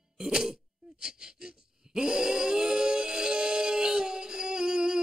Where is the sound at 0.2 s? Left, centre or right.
Centre.